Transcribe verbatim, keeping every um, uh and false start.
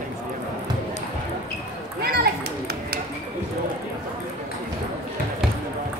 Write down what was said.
Kom igen, Alex!